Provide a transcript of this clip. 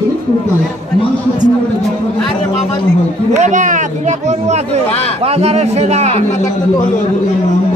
মাংস। বাজারে সেরা।